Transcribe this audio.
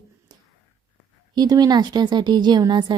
ही तुम्ही नाश्त्यासाठी, जेवणासाठी.